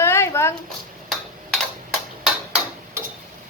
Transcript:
ยเบิ่ง